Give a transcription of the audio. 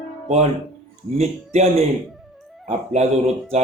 पण नित्यनेम आपला जो रोजचा.